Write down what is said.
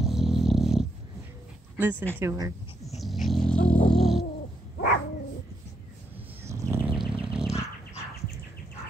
Listen to her.